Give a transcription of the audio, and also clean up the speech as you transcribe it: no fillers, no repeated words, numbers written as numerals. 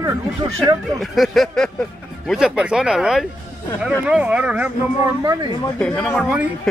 Muchas personas, right? I don't know. I don't have no more money. ¿No more money?